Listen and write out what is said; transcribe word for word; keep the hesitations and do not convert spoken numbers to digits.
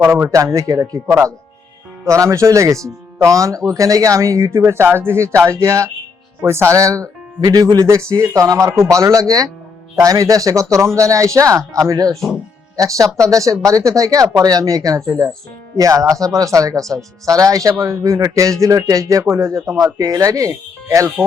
পরবর্তী আমি দেখি এটা কি করা যায়। তখন আমি চলে গেছি। তখন ওইখানে গিয়ে আমি ইউটিউবে চার্জ দিছি, চার্জ দিয়া ওই স্যারের ভিডিওগুলি দেখছি, তখন আমার খুব ভালো লাগে। তাই আমি দেশে গত রমজানে আইসা আমি এক সপ্তাহ দেশে বাড়িতে থেকে পরে আমি এখানে চলে আসছি। ইয়া আসার পরে স্যারের কাছে আসছি। স্যারে আইসা পরে বিভিন্ন টেস্ট দিল, টেস্ট দিয়ে কইলো যে তোমার PLID L four.